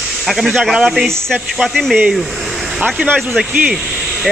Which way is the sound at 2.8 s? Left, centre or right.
Right.